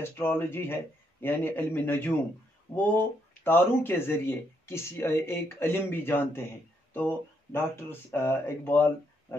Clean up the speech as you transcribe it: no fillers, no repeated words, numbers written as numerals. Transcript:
Astrology है, यानी इल्म नजूम, वो तारों के ज़रिए किसी एक इल्म भी जानते हैं। तो डॉक्टर इकबाल।